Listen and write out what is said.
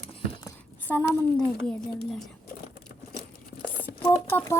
Sana bunu da hediye edebilirim. Spor kapağı.